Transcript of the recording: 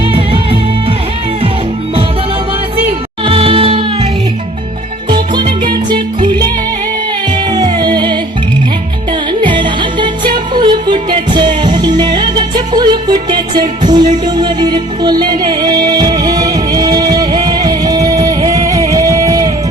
মাদলবাসী ভাই কখন গেছে খুলে, একটা নেড়া গাছে ফুল ফুটেছে, নেড়া গাছে ফুল ফুটেছে, ফুল ডুঙরির কোলে রে।